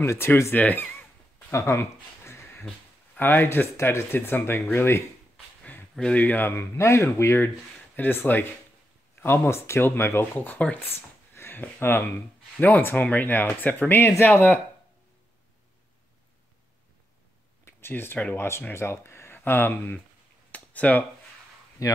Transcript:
To Tuesday. I just did something really, really, not even weird. I just like almost killed my vocal cords. No one's home right now except for me and Zelda. She just started washing herself. So, you know.